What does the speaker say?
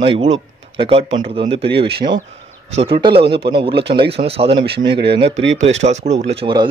இவ்வளோ ரெக்கார்ட் பண்ணுறது வந்து பெரிய விஷயம். ஸோ ட்விட்டரில் வந்து பார்த்தீங்கன்னா 1 லட்சம் லைக்ஸ் வந்து சாதாரண விஷயமே கிடையாதுங்க. பெரிய பெரிய ஸ்டார்ஸ் கூட 1 லட்சம் வராது.